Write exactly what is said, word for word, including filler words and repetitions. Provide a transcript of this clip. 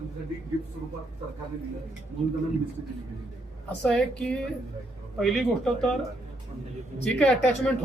साठी गिफ्ट स्वरूपात सरकारने दिलं म्हणून त्यांना मिनिस्ट्री दिली गेली. असं आहे की पहिली गोष्ट तर जी काही अटॅचमेंट.